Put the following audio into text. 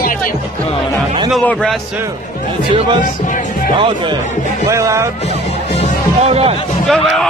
Oh, no. And the low brass too. And the tubas. All good. Play loud. Oh god. Go.